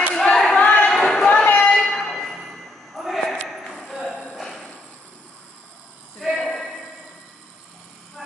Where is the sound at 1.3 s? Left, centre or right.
Left.